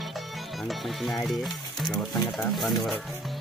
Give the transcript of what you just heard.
ರಂಗಪಂಚಮಿ ಆಡಿ ಸಂಗಟ ಬಂದು ಬರೋದು.